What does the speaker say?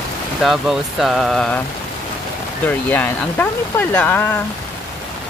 Davao sa durian. Ang dami pala.